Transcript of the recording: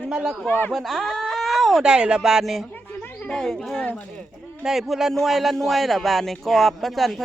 มะละกอเพิ่นอ้าวได้ละบาดนี้ ได้เออ ได้พุละหน่วยละหน่วยละบาดนี้กรอบว่าซั่น